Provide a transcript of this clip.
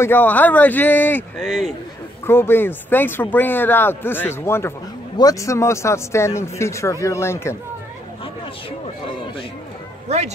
We go. Hi, Reggie. Hey. Cool beans. Thanks for bringing it out. This is wonderful. What's the most outstanding feature of your Lincoln? I'm not sure. Reggie.